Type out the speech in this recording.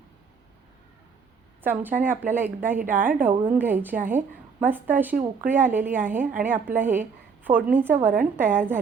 चमच्याने आपल्याला एकदा ही डाळ ढवळून घ्यायची आहे. मस्त अशी उकळी आलेली आहे आणि आपलं हे फोडणीचं वरण तयार झालं.